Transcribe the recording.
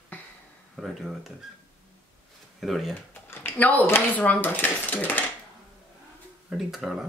What do I do with this? இது வழியா? No, don't use the wrong brushes. அடிக்கிறாளா?